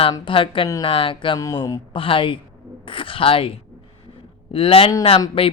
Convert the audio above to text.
พัฒนาสมุนไพรไทย และนำไป